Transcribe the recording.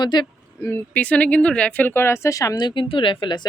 মধ্যে পিছনে কিন্তু র্যাফেল করা আছে, সামনেও কিন্তু র্যাফেল আছে।